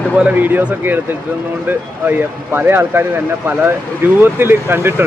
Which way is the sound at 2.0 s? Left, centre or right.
Right.